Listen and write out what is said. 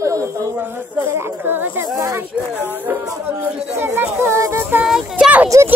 Con la coda, dai. Con la coda, dai. Ciao a tutti.